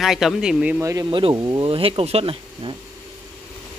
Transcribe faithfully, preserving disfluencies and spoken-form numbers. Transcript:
Hai tấm thì mới mới mới đủ hết công suất này. Đó.